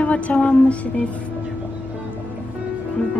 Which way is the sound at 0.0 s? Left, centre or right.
Left.